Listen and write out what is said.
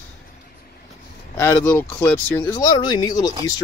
Added little clips here. And there's a lot of really neat little Easter